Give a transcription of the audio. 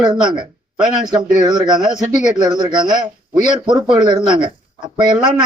இருந்தாங்க, ஃபைனான்ஸ் கமிட்டியில இருந்திருக்காங்க, சிண்டிகேட்ல இருந்திருக்காங்க, உயர் பொறுப்புகள் இருந்தாங்க. அப்ப எல்லாம்.